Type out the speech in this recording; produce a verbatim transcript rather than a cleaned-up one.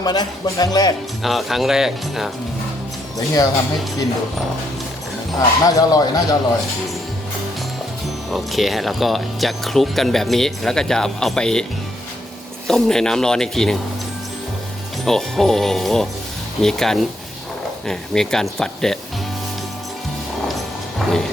มานะเมื่อครั้งแรก อ่าครั้งแรกอ่า เดี๋ยวเฮียทำให้กินดูอ่ะน่าจะอร่อย น่าจะอร่อย โอเคฮะแล้วก็จะคลุกกันแบบนี้แล้วก็จะเอาไปต้มในน้ำร้อนอีกทีหนึ่งโอ้โห มีการอ่ามีการฝัดเดะนี่